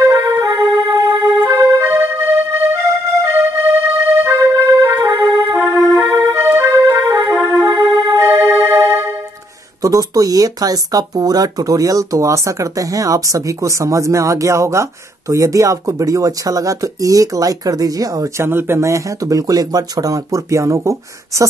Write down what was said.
तो दोस्तों ये था इसका पूरा ट्यूटोरियल। तो आशा करते हैं आप सभी को समझ में आ गया होगा। तो यदि आपको वीडियो अच्छा लगा तो एक लाइक कर दीजिए और चैनल पे नए हैं तो बिल्कुल एक बार छोटा नागपुर पियानो को सब्सक्राइब।